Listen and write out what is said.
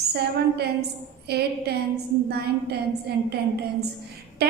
7 tens, 8 tens, 9 tens and 10 tens.